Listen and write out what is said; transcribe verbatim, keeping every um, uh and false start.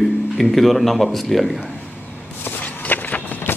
इनके द्वारा नाम वापस लिया गया है।